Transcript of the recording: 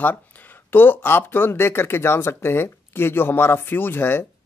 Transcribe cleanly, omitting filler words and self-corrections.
तो आप तुरंत देख करके जान सकते हैं कि ये जो हमारा फ्यूज है।